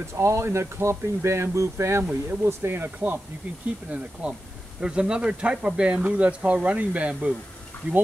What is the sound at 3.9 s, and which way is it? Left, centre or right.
Speech, centre.